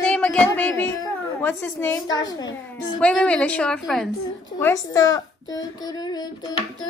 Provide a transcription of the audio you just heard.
Name again, baby? What's his name? Starscream. Wait, wait, wait. Let's show our friends. Where's the...